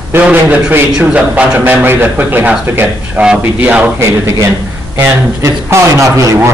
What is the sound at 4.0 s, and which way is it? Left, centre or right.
Speech, right.